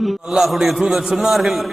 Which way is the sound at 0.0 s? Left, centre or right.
Centre.